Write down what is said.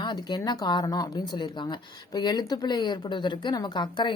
அதுக்கு என்ன காரணம் அப்படின்னு சொல்லியிருக்காங்க. இப்போ எழுத்துப்பிழை ஏற்படுவதற்கு நமக்கு அக்கறை.